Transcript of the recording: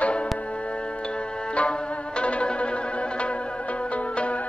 (no speech)